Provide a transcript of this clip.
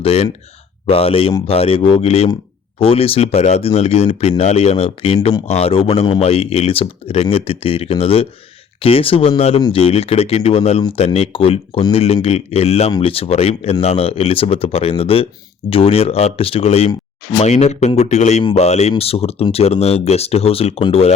ഉദയൻ. ബാലയും ഭാര്യ ഗോകിലയും പോലീസിൽ പരാതി നൽകിയതിന് പിന്നാലെയാണ് വീണ്ടും ആരോപണങ്ങളുമായി എലിസബത്ത് രംഗത്തെത്തിയിരിക്കുന്നത്. കേസ് വന്നാലും ജയിലിൽ കിടക്കേണ്ടി വന്നാലും തന്നെ കൊന്നില്ലെങ്കിൽ എല്ലാം വിളിച്ചു പറയും എന്നാണ് എലിസബത്ത് പറയുന്നത്. ജൂനിയർ ആർട്ടിസ്റ്റുകളെയും മൈനർ പെൺകുട്ടികളെയും ബാലയും സുഹൃത്തും ചേർന്ന് ഗസ്റ്റ് ഹൗസിൽ കൊണ്ടുവരാ.